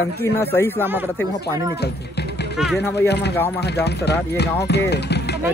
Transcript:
टंकी ना सही सलामत रहते वहाँ पानी निकलते। तो जेन हम ये हमन गांव में जामसरार, ये गांव के।